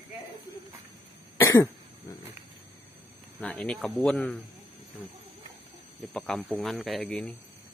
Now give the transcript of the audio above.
Nah, ini kebun di perkampungan kayak gini.